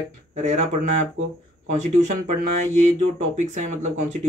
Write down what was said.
RERA पढ़ना है आपको, कॉन्स्टिट्यूशन पढ़ना है। ये जो टॉपिक्स हैं मतलब कॉन्स्टिट्यूशन।